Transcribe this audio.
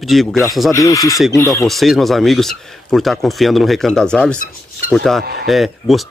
Digo graças a Deus e segundo a vocês, meus amigos, por estar confiando no Recanto das Aves, por estar